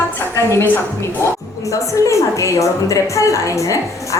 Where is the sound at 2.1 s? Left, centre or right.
Left.